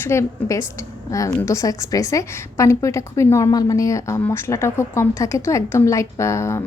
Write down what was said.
আসলে বেস্ট দোসা এক্সপ্রেসে। পানিপুরিটা খুবই নর্মাল, মানে মশলাটাও খুব কম থাকে, তো একদম লাইট।